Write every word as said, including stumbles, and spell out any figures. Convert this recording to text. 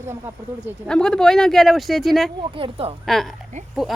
നമുക്ക് അപ്പുറത്തോട് ചേച്ചി. നമുക്കൊന്ന് പോയി നോക്കിയാലോ ഉഷ ചേച്ചീനെ? പൂവൊക്കെ എടുത്തോ? ആ. പു-